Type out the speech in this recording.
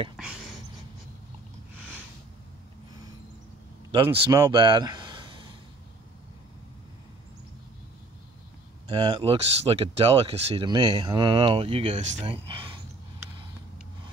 Doesn't smell bad. It looks like a delicacy to me. I don't know what you guys think.